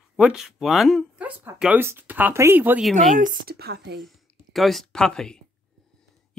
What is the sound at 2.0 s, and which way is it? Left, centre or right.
Speech, right.